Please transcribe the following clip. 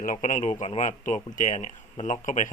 เราก็ต้องดูก่อนว่าตัวกุญแจเนี่ยมันล็อกเข้าไป